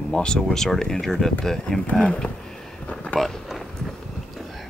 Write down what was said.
Muscle was sort of injured at the impact, but.